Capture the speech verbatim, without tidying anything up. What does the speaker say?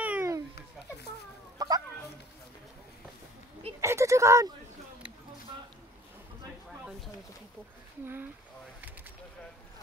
It's the chicken! And tons of people. Mm.